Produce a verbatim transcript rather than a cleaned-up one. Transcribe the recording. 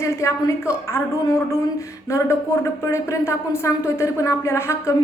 ते आपण इतकं आरडून ओरडून नरड कोरड पडेपर्यंत आपण सांगतोय, तरी पण आपल्याला हक्क.